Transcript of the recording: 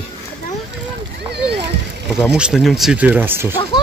Потому что на нем цветы растут.